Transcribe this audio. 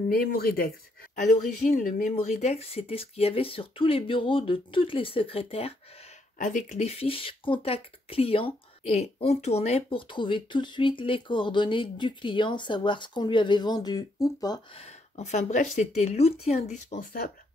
Memorydex. À l'origine, le Memorydex, c'était ce qu'il y avait sur tous les bureaux de toutes les secrétaires avec les fiches contact client et on tournait pour trouver tout de suite les coordonnées du client, savoir ce qu'on lui avait vendu ou pas. Enfin bref, c'était l'outil indispensable.